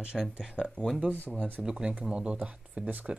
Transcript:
عشان تحرق ويندوز، وهنسيب لكم link الموضوع تحت في ال description.